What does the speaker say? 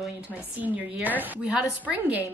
Going into my senior year, we had a spring game.